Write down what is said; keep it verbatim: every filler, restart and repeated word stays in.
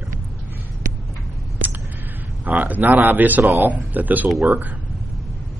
Uh, it's not obvious at all that this will work.